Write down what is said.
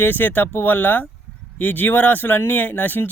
చేసే తప్పు వల్ల ఈ జీవరాశులన్నీ నశించి.